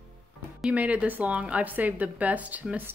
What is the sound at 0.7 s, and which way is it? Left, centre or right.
A woman's voice, right.